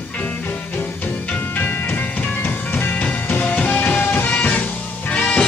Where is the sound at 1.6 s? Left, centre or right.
Left.